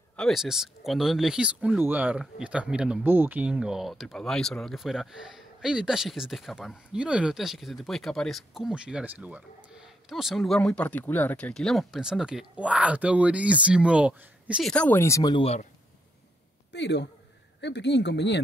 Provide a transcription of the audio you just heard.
A veces, cuando elegís un lugar y estás mirando en Booking o TripAdvisor o lo que fuera, hay detalles que se te escapan. Y uno de los detalles que se te puede escapar es cómo llegar a ese lugar. Estamos en un lugar muy particular que alquilamos pensando que ¡wow! ¡Está buenísimo! Y sí, está buenísimo el lugar. Pero hay un pequeño inconveniente.